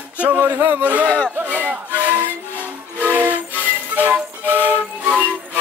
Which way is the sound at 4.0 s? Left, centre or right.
Right.